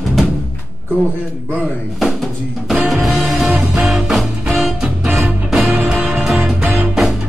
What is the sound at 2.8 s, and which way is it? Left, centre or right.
Music, centre.